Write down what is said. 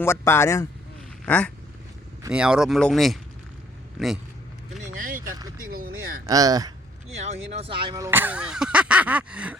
วัดป่าเนี่ย ฮะ นี่เอารถมาลงนี่ นี่ ก็นี่ไง จัด meeting ลงตรงนี้อ่ะ เออ นี่เอาหินเอาทรายมาลงนี่ไง